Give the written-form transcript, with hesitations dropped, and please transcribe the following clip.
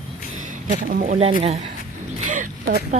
Kaya umuulan na. Papa.